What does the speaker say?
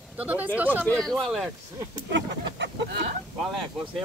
Toda vez que eu chamo eles. Viu, Alex? Hã? O Alex, você.